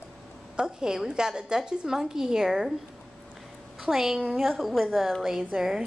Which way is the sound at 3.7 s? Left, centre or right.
Centre.